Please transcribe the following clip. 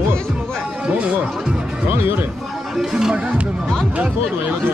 མོ་མོ། རང་ལ་ཡོད་རེད། ཁོ་དུ་ཡོད།